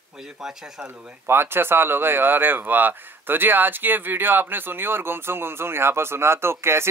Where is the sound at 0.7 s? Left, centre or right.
Right.